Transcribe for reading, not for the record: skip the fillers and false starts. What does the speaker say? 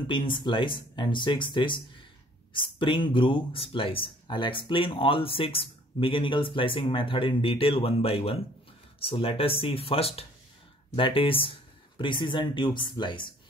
Pin splice, and sixth is spring groove splice. I'll explain all six mechanical splicing method in detail one by one. So let us see first, that is precision tube splice.